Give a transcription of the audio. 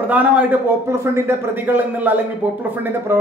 പ്രധാനമായിട്ട് പോപ്പുലർ ഫ്രണ്ടിന്റെ പ്രതികൾ എന്നുള്ള അല്ലെങ്കിൽ പോപ്പുലർ ഫ്രണ്ടിന്റെ